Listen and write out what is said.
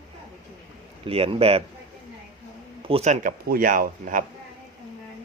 เหรียญแบบ ผู้สั้นกับผู้ยาวนะครับ